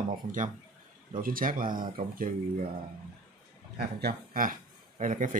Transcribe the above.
1%, độ chính xác là cộng trừ 2% ha. Đây là cái.